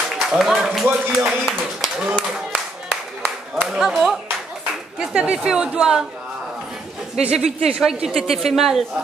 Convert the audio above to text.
Alors, tu vois qui arrive? Bravo. Qu'est-ce que t'avais fait au doigt? Mais j'ai vu que je croyais que tu t'étais fait mal.